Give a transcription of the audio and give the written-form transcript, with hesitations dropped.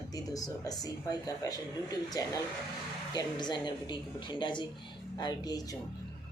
280 Bhaika fashion YouTube channel, Kiran designer boutique, Bathinda ji, ITI Chowk.